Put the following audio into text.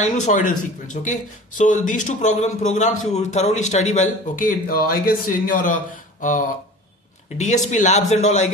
Sinusoidal sequence. Okay, so these two programs you thoroughly study well. Okay, I guess in your DSP labs and all, I